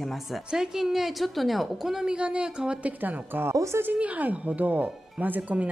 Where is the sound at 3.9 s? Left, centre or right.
Right.